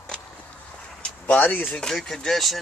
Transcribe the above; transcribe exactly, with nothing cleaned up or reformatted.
Body is in good condition.